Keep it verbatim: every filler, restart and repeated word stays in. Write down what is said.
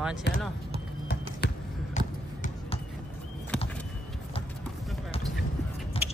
Si ano?